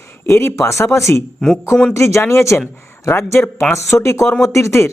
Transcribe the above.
এরই পাশাপাশি মুখ্যমন্ত্রী জানিয়েছেন, রাজ্যের 500টি কর্মতীর্থের।